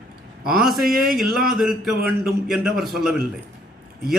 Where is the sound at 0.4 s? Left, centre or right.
Centre.